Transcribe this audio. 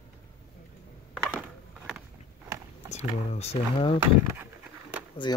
Let's see what else they have. The